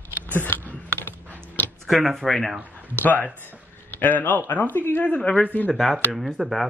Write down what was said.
Just, it's good enough for right now. But, and then, oh, I don't think you guys have ever seen the bathroom. Here's the bathroom.